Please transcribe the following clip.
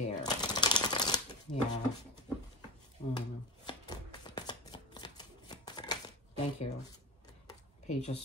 There. Yeah. Thank you. Page of